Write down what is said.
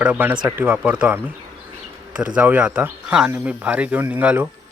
बनण्यासाठी वापरतो आम्ही. तर जाऊया आता. हां, आणि मी भारी घेऊन निघालो.